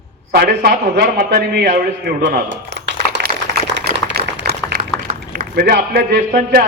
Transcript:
7,500 मतांनी मी यावेळेस निवडून आलो. म्हणजे आपल्या ज्येष्ठांच्या.